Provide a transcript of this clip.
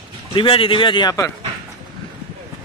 दिव्या जी, दिव्या जी यहाँ पर।